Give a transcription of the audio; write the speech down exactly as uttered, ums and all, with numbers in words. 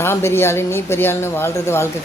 நான் பெரிய ஆள், நீ பெரிய ஆளுன்னு வாழ்கிறது வாழ்க்கை.